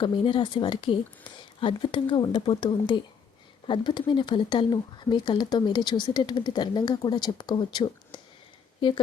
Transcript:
మీనరాశి వారికి అద్భుతంగా ఉండబోతూ ఉంది. అద్భుతమైన ఫలితాలను మీ కళ్ళతో మీరే చూసేటటువంటి తరుణంగా కూడా చెప్పుకోవచ్చు. ఈ యొక్క